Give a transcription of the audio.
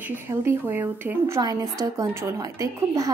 Healthy হয়ে ওঠে, ড্রাইনেসটা control হয়। তাই খুব ভালো।